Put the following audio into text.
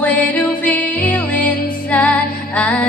Way to feel inside. I